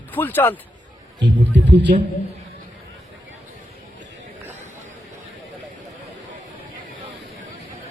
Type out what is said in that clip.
ফুলচাঁদ। এই মুহূর্তে ফুলচাঁদ।